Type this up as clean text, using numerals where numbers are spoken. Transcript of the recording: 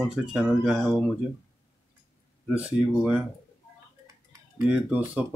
से चैनल जो हैं वो मुझे रिसीव हुए हैं। ये 200।